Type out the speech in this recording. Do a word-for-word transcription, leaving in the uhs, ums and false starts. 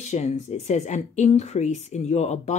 It says an increase in your abundance.